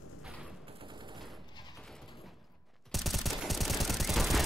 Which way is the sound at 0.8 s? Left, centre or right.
Centre.